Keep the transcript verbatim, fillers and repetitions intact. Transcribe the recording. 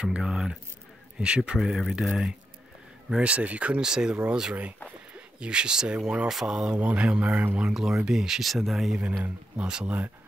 From God. You should pray every day. Mary said if you couldn't say the rosary, you should say one Our Father, one Hail Mary, and one Glory Be. She said that even in La Salette.